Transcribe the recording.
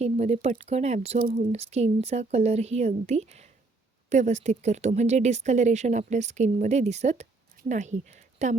स्किनमध्ये पटकन ॲब्झॉर्ब होऊन स्किनचा कलरही अगदी व्यवस्थित करतो, म्हणजे डिस्कलरेशन आपल्या स्किनमध्ये दिसत नाही. त्यामुळे.